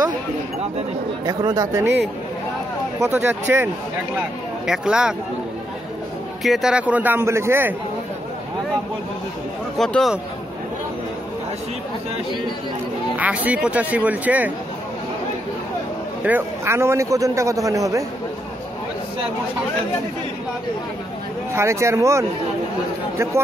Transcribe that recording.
এখনো দাঁতে নি। কত যাচ্ছেন? 1 লাখ। 1 লাখ। ক্রেতারা কোনো দাম বলেছে? কত? 80-85 বলছে। আনুমানিক ওজনটা কতখানি হবে? 4.5 মণ।